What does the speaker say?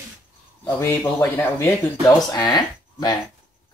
ដល់វាពហុវចនៈរបស់វាគឺ those are បាទ។